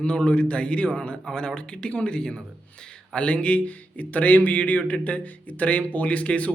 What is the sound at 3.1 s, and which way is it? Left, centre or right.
Speech, left.